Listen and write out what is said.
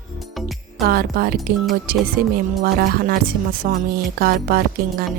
Car parking వచ్చేసి మేము వరాహ Narasimhaswamy car parking అని.